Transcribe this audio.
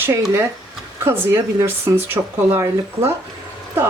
Şeyle kazıyabilirsiniz çok kolaylıkla. Daha